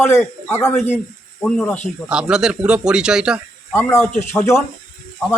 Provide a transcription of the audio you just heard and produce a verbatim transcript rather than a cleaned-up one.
বলে, আগামী দিন অন্যরা সেই কথা বলে। আপনাদের পুরো পরিচয়টা? আমরা হচ্ছে স্বজন। আমার।